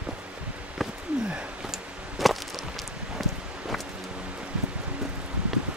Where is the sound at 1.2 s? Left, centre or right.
Right.